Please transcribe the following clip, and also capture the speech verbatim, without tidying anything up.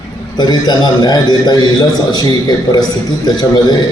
तरी त्यांना न्याय देता येईलच अशी काही परिस्थिती त्याच्यामध्ये.